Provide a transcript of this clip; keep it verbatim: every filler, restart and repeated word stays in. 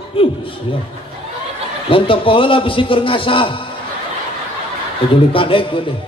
Hmm, siap. Nonton heula bisi keur ngasah. Peduli kadek we deh.